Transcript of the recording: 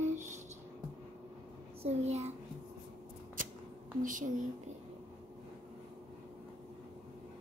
So yeah, let me show you.